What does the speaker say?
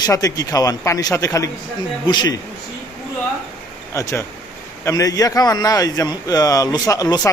সাথে কি খাওয়ান? পানির সাথে খালি ভুসি? আচ্ছা, এমনি ইয়া খাওয়ান না, এই যে লোসা? লোসা।